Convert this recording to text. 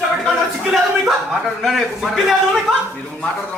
సిగ్గు లేదు మీకు? మాట్లాడుతున్నానే. సిగ్గు లేదు మీకు? మీరు మాట్లాడుతున్నారు.